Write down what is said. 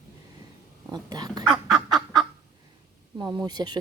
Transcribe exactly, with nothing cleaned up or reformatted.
Отак. Мамуся щось.